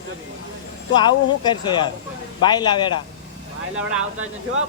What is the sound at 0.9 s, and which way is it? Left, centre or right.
Speech, centre.